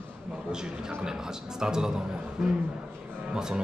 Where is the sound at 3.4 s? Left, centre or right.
Centre.